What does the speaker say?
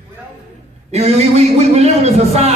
We live in a society.